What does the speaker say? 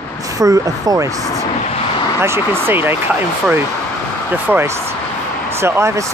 Through a forest. As you can see, they're cutting through the forest. So either